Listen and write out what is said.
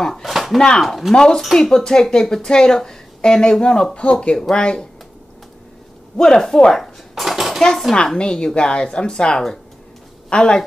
Now, most people take their potato and they want to poke it, right? With a fork. That's not me, you guys. I'm sorry. I like